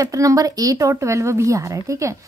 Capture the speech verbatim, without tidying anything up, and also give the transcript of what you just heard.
Chapter number eight और twelve भी आ रहा है, ठीक है।